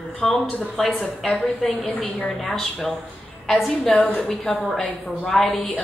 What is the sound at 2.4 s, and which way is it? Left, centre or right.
Speech, centre.